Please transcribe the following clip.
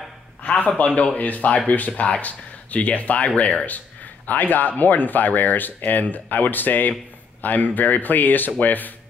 Half a bundle is 5 booster packs, so you get 5 rares. I got more than 5 rares, and I would say I'm very pleased with.